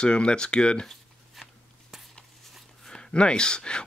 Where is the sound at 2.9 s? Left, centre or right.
Centre.